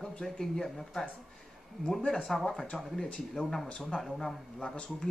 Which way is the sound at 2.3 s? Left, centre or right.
Centre.